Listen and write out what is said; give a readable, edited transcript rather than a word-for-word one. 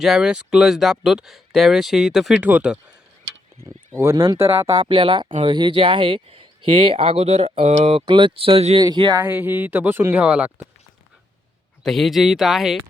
ज्यावेळेस क्लच दाबतो त्यावेळेस हे इथं फिट होतं. व नंतर आता आपल्याला हे जे आहे हे अगोदर क्लचचं जे हे आहे हे इथं बसून घ्यावं लागतं. तर हे जे इथं आहे.